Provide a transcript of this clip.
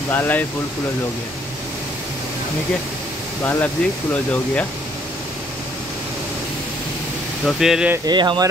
बाला भी full close हो गया, ठीक है, बाला भी क्लोज हो गया। तो फिर ये हमारा।